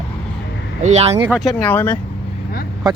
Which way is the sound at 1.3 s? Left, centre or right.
Centre.